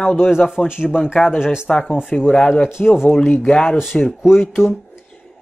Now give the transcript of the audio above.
Canal 2 da fonte de bancada já está configurado aqui, eu vou ligar o circuito.